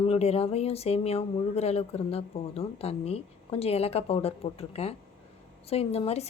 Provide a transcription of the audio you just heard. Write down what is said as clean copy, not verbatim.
நம்மளுடைய ரவையும் சேமியாவும் முழுகிற அளவுக்கு இருந்தால் போதும். தண்ணி கொஞ்சம் ஏலக்காய் பவுடர் போட்டிருக்கேன். ஸோ இந்த மாதிரி.